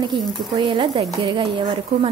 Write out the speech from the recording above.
మనకి ఇంకిపోయేలా దగ్గరగా అయ్యే వరకు.